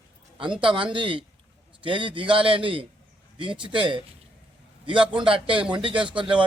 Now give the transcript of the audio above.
అంతమంది స్టేజీ దిగాలి అని దించితే దిగకుండా అట్టే మొండి చేసుకొని.